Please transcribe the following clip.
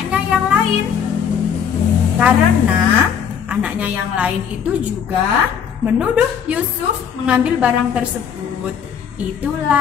Yang lain. Karena anaknya yang lain itu juga menuduh Yusuf mengambil barang tersebut. Itulah.